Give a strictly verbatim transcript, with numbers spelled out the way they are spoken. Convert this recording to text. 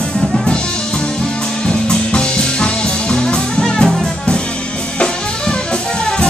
(no speech)